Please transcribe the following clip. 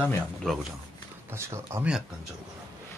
ダメやんのドラゴちゃん。確か雨やったんちゃうかな。